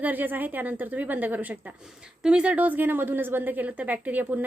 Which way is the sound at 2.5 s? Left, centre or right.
Right.